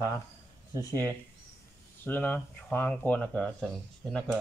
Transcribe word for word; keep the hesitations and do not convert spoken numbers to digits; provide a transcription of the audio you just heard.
它这些丝呢穿过那个整那个。